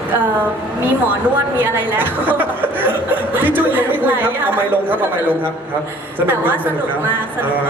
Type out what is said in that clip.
มีหมอนวดมีอะไรแล้ว พี่จุ้ยยังไม่คุยครับ เอาไมค์ลงครับเอาไมค์ลงครับครับ แต่ว่าสนุกมากสนุก